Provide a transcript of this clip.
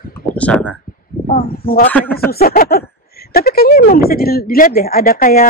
Mau ke sana. Oh, enggak, kayaknya susah. Tapi kayaknya emang bisa dilihat deh, ada kayak.